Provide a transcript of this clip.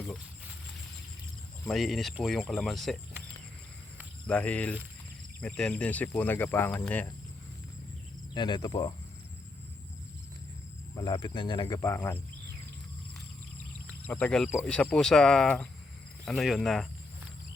Maiinis po yung kalamansi dahil may tendency po na gapangan niya yan. Yan, ito po. Malapit na niya nagapangan. Matagal po. Isa po sa ano yun na.